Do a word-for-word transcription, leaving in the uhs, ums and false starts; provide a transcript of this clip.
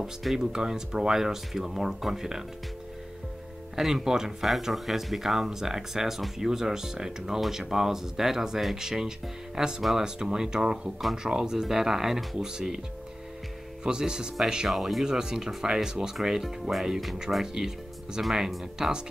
Stablecoins providers feel more confident. An important factor has become the access of users to knowledge about this data they exchange, as well as to monitor who controls this data and who sees it. For this, a special users interface was created where you can track it. The main task